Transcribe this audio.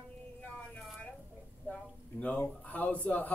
No, I don't think so. No. How's